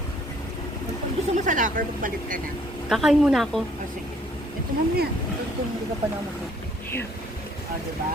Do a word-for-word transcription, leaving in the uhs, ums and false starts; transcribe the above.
Kung gusto mo sa locker, magpalit ka na. Kakain muna ako. Ah, sige. Ito mamaya. Ito, ito, hindi ka pa naman. Ah, diba?